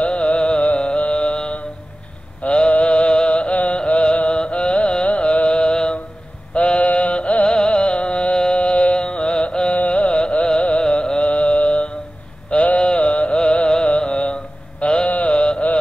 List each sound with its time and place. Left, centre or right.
0.0 s music: left
2.4 s a sound: left
2.7 s music: left
6.5 s mantra: left
7.5 s music: left
9.8 s carnatic music: left
10.8 s music: left
12.6 s a sound: left
13.8 s mantra: left
15.0 s mantra: left
15.3 s music: left